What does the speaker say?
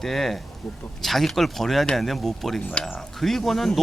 때 자기 걸 버려야 되는데 못 버린 거야. 그리고는.